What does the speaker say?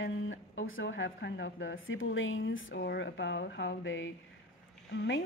And also have kind of the siblings or about how they.